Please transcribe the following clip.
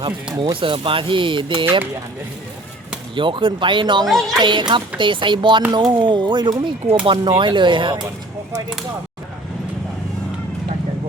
ครับหมูเสิร์ฟมาที่เดฟ ยกขึ้นไปน้องเตะครับ เตะใส่บอลโอ้โหลูกไม่กลัวบอลน้อยเลยฮะ